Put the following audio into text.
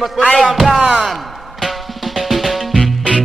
I gone.